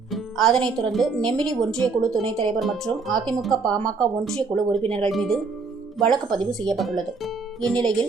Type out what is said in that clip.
அதனைத் தொடர்ந்து நெமிலி ஒன்றிய குழு துணைத் தலைவர் மற்றும் அதிமுக பாமக ஒன்றிய குழு உறுப்பினர்கள் மீது வழக்கு பதிவு செய்யப்பட்டுள்ளது. இந்நிலையில்